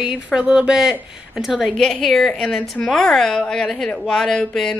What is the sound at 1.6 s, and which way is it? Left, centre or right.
A woman's voice, centre.